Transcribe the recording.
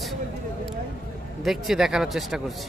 দেখছি, দেখানোর চেষ্টা করছি।